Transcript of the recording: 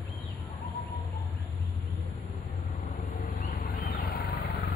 (no speech)